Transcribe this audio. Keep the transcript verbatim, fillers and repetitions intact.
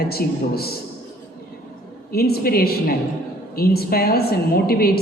Achieve those. Inspirational, inspires and motivates.